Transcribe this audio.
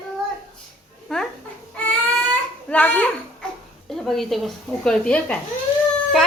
हा, लागलं. हे बघ, इथे बस उकळती आहे. काय काय?